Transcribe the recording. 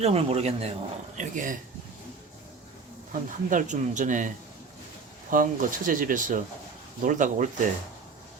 이름을 모르겠네요. 이게 한 한 달쯤 전에 포항 그 처제 집에서 놀다가 올 때.